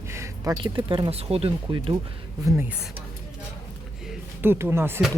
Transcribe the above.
Так, і тепер на сходинку йду вниз. Тут у нас ідуть.